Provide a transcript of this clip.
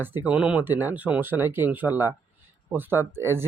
কাছ থেকে অনুমতি নেন, সমস্যা নেই কি ইনশাল্লাহ ওস্তাদ।